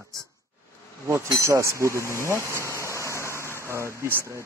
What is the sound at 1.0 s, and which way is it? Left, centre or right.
Speech, right.